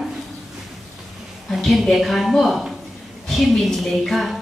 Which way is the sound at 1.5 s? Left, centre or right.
Centre.